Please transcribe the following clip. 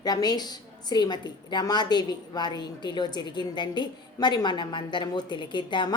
రమేష్, శ్రీమతి రమాదేవి వారి ఇంటిలో జరిగిందండి. మరి మనమందరము తిలకిద్దామా?